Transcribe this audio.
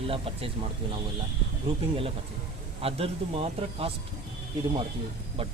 ಎಲ್ಲ ಪರ್ಚೇಸ್ ಮಾಡ್ತೀವಿ ನಾವೆಲ್ಲ, ಗ್ರೂಪಿಂಗ್ ಎಲ್ಲ ಪರ್ಚೇಸ್, ಅದರದ್ದು ಮಾತ್ರ ಕಾಸ್ಟ್ ಇದು ಮಾಡ್ತೀವಿ. ಬಟ್.